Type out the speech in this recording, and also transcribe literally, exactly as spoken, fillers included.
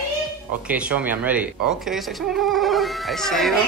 Okay, show me, I'm ready. Okay, sexy mama. I see you.